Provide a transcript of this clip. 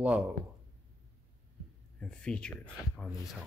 Flow and features on these homes.